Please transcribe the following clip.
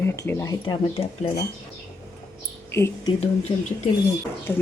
घेतलेला आहे. त्यामध्ये आपल्याला 1 ते 2 चमचे तेल घ्यायचे. तर.